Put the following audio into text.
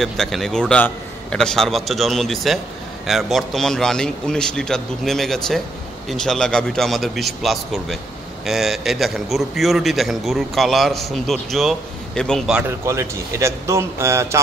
দেখেন এই গরুটা একটা ষাঁড় বাচ্চা জন্ম দিছে, বর্তমান রানিং 19 লিটার দুধ নেমে গেছে। ইনশাল্লাহ গাভীটা আমাদের 20 প্লাস করবে। এই দেখেন গরুর পিওরিটি দেখেন, গরুর কালার, সৌন্দর্য এবং বাটের কোয়ালিটি, এটা একদম।